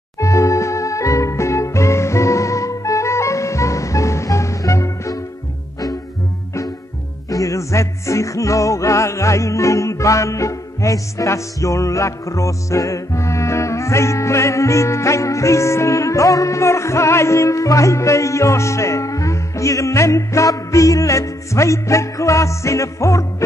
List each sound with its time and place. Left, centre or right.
0.2 s music: left
7.2 s music: left